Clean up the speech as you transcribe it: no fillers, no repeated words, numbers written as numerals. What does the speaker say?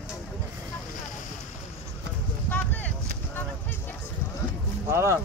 Ara.